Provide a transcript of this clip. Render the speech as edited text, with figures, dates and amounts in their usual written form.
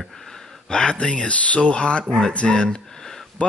That thing is so hot when it's in.